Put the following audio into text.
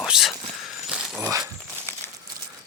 О.